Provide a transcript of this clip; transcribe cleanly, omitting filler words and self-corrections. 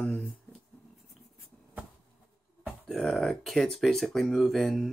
Kids basically move in.